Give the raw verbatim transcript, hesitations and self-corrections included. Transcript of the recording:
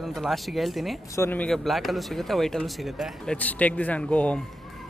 ಅಂತ ಲಾಸ್ಟಿಗೆ ಹೇಳ್ತೀನಿ. ಸೊ ನಿಮಗೆ ಬ್ಲ್ಯಾಕಲ್ಲೂ ಸಿಗುತ್ತೆ, ವೈಟಲ್ಲೂ ಸಿಗುತ್ತೆ. Let's take this and go home.